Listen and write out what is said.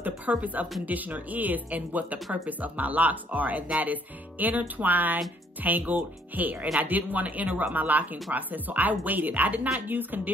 The purpose of conditioner is and what the purpose of my locks are, and that is intertwined, tangled hair. And I didn't want to interrupt my locking process, so I waited. I did not use conditioner.